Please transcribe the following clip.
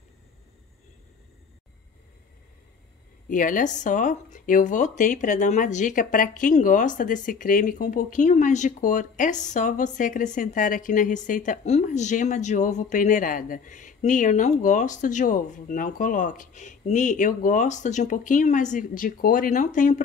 E olha só, eu voltei para dar uma dica para quem gosta desse creme com um pouquinho mais de cor. É só você acrescentar aqui na receita uma gema de ovo peneirada. Ni, eu não gosto de ovo, não coloque. Ni, eu gosto de um pouquinho mais de cor e não tenho